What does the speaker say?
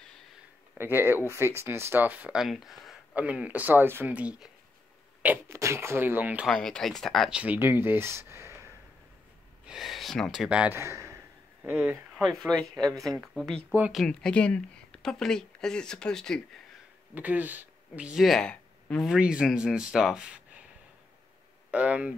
I get it all fixed and stuff, and I mean, aside from the epically long time it takes to actually do this, it's not too bad. Hopefully everything will be working again properly as it's supposed to, because, yeah, reasons and stuff.